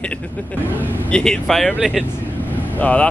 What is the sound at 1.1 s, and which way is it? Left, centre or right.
Speech, centre.